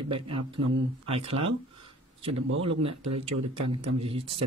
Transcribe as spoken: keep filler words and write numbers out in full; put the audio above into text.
Backup ក្នុង iCloud ជាដំបូងលោកអ្នកត្រូវចូលទៅកាន់កម្មវិធី។